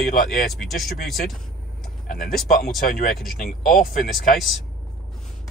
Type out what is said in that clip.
You'd like the air to be distributed. And then this button will turn your air conditioning off in this case.